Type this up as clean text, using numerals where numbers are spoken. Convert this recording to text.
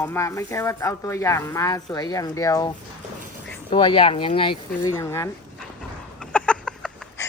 อมอะไม่ใช่ว่าเอาตัวอย่างมาสวยอย่างเดียว ตัวอย่างยังไงคืออย่างนั้น